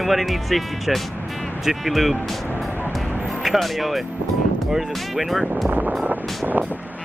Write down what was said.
Everybody needs safety check. Jiffy Lube. Kaneohe. Or is this Windward?